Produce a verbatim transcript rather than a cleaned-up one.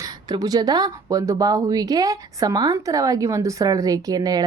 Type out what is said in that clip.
ತ್ರಿಭುಜದ ಒಂದು ಬಾಹುವಿಗೆ ಸಮಾಂತರವಾಗಿ ಒಂದು ಸರಳ ರೇಖೆಯನ್ನು.